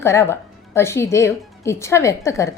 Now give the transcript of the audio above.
करावा अशी देव इच्छा व्यक्त करतात.